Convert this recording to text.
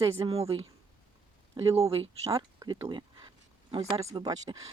Цей зимовий ліловий шар квітує. Ось зараз ви бачите.